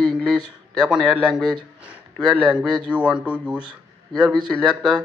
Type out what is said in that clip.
English. Tap on add language. To add language you want to use. Here we select.